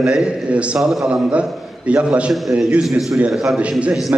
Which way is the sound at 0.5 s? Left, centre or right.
Right.